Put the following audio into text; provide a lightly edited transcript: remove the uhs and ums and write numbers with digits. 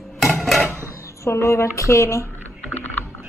চলো এবার খেয়ে নি।